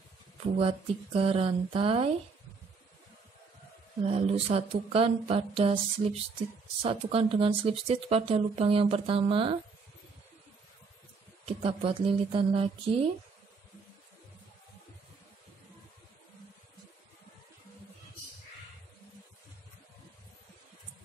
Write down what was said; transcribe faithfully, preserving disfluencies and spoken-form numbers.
Buat tiga rantai, lalu satukan pada slip stitch, satukan dengan slip stitch pada lubang yang pertama. Kita buat lilitan lagi.